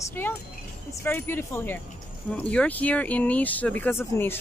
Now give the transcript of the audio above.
Austria. It's very beautiful here. You're here in Niš because of Niš.